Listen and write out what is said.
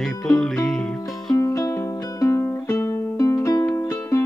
Maple Leafs.